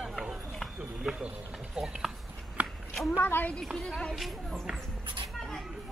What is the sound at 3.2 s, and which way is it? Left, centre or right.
Speech, left.